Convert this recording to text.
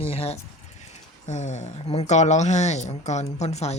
นี่ฮะ มังกรร้องไห้ มังกรพ่นไฟ